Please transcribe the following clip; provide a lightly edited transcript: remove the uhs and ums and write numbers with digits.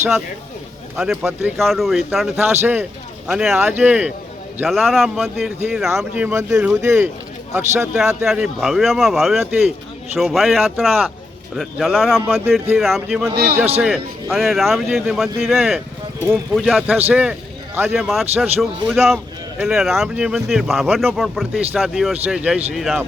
અને પત્રિકાનું વિતરણ થશે અને આજે જલારામ મંદિરથી રામજી મંદિર સુધી અક્ષત યાત્રાની ભવ્યમાં ભવ્યથી શોભાયાત્રા જલારામ મંદિરથી રામજી મંદિર જશે અને રામજી મંદિરે કુંભ પૂજા થશે. આજે માગસર સુદ પૂનમ એટલે રામજી મંદિર ભાભરનો પણ પ્રતિષ્ઠા દિવસ છે. જય શ્રી રામ.